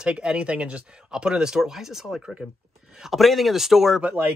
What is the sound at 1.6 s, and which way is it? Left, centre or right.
Speech, centre.